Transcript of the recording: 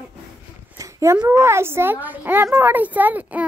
Remember what I said? Remember what I said?